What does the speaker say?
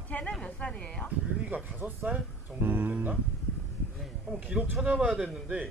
쟤는 몇 살이에요? 둘리가 5살 정도 됐나? 한번 기록 찾아봐야 되는데.